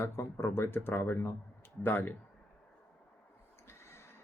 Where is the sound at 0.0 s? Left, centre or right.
Left.